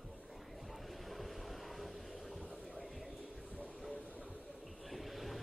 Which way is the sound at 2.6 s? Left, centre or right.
Centre.